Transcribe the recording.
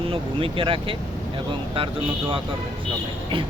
ভূমিকা রাখে এবং তার জন্য দোয়া করবেন সবাই।